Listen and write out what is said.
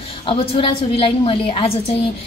अब छोराछोरीलाई नि मैले आज चाहिँ।